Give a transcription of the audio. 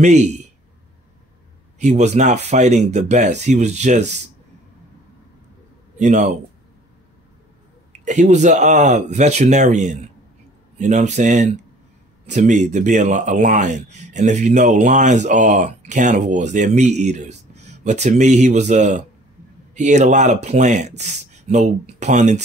Me, he was not fighting the best. He was just, you know, he was a veterinarian. You know what I'm saying? To me, to be a lion. And if you know, lions are carnivores. They're meat eaters. But to me, he ate a lot of plants. No pun intended.